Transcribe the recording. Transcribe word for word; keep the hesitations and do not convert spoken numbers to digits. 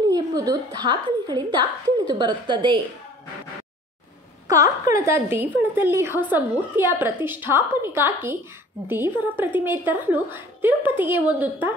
ಎಂಬುದು ದಾಖಲೆಗಳಿಂದ ತಿಳಿದುಬರುತ್ತದೆ. ಕಾರ್ಕಳದ ದೇವಳದಲ್ಲಿ ಹೊಸ ಮೂರ್ತಿಯ ಪ್ರತಿಷ್ಠಾಪನೆಗಾಗಿ ದೇವರ ಪ್ರತಿಮೆ ತರಲು ತಿರುಪತಿಗೆ ಒಂದು ತಂಡ.